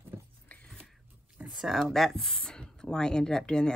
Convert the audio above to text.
So that's why I ended up doing that.